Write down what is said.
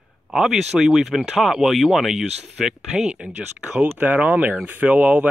Obviously, we've been taught, well, you want to use thick paint and just coat that on there and fill all